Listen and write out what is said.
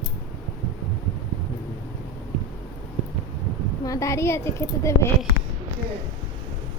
মা দাঁড়িয়ে আছে, খেতে দেবে।